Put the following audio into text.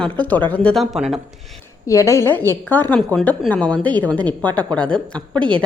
நாட்கள் தொடர்ந்து தான் பண்ணணும். இடையில எக்காரணம் கொண்டும் நம்ம வந்து இதை வந்து நிப்பாட்டக்கூடாது. அப்படி.